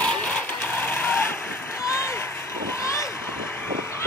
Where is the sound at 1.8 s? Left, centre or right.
Left.